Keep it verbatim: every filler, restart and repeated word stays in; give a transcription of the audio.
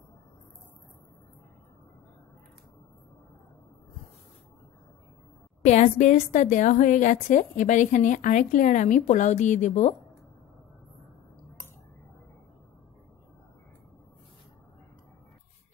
পেঁয়াজ বেরেস্তা দেওয়া হয়ে গেছে। এবার এখানে আরেক লেয়ার আমি পোলাও দিয়ে দেব।